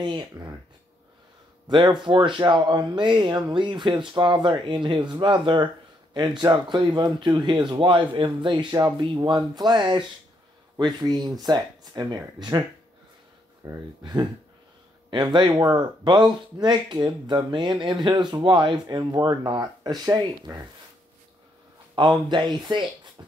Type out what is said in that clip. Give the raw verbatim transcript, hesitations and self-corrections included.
Man. Therefore shall a man leave his father and his mother, and shall cleave unto his wife, and they shall be one flesh, which means sex and marriage. Right. And they were both naked, the man and his wife, and were not ashamed. On day six.